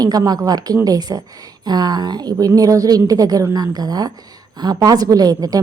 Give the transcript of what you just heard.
ఇంకా మాకు working days. ఇప్పుడు ఇన్ని రోజులు ఇంటి దగ్గర ఉన్నాను కదా, పాసిబుల్ అయింది.